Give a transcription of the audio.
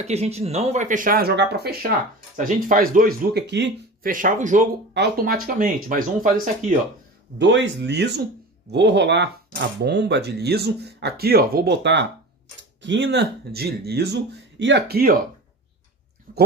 Aqui a gente não vai fechar, jogar para fechar. Se a gente faz dois duques aqui, fechava o jogo automaticamente. Mas vamos fazer isso aqui, ó. Dois liso. Vou rolar a bomba de liso. Aqui, ó, vou botar quina de liso. E aqui, ó,